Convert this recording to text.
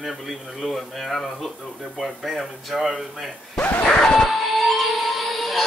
Never believe in the Lord, man. I done hooked up that boy Bam and Jarvis, man.